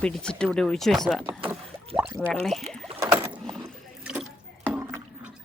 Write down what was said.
പിടിച്ചിട്ട് ഇവിടെ ഒഴിച്ചു വെച്ചതാണ് വെള്ളം.